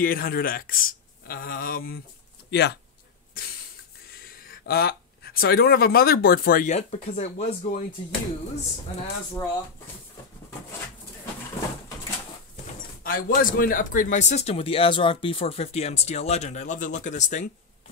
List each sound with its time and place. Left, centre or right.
0.0 s a man's voice: left
4.2 s speech: left
9.0 s speech: centre
13.0 s speech: left